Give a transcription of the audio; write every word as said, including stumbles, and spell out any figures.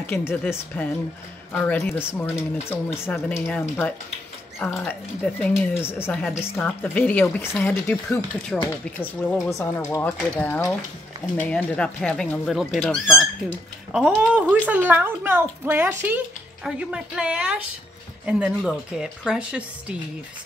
Into this pen already this morning, and it's only seven A M But uh, the thing is, is I had to stop the video because I had to do poop patrol because Willow was on her walk with Al, and they ended up having a little bit of uh, poop. Oh, who's a loudmouth, Flashy? Are you my Flash? And then look at precious Steve.